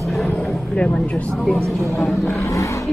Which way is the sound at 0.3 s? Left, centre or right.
Left.